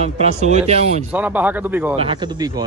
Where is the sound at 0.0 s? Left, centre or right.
Centre.